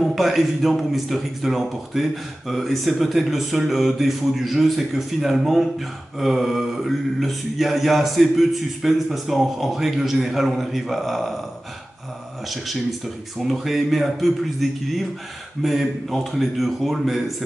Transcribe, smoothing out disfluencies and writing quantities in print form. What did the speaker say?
Pas évident pour Mister X de l'emporter, et c'est peut-être le seul défaut du jeu, c'est que finalement il y a assez peu de suspense parce qu'en règle générale on arrive à chercher Mister X. On aurait aimé un peu plus d'équilibre mais entre les deux rôles, mais c'est